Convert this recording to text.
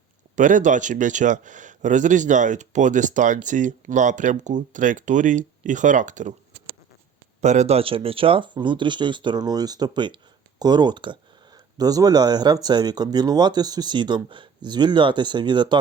Передачі м'яча розрізняють по дистанції, напрямку, траєкторії і характеру. Передача м'яча внутрішньою стороною стопи. Коротка. Дозволяє гравцеві комбінувати з сусідом, звільнятися від атак.